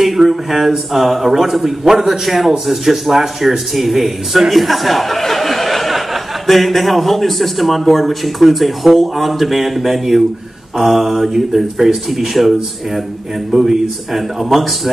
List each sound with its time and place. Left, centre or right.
0.0 s speech: centre
13.5 s speech: centre
14.1 s speech: centre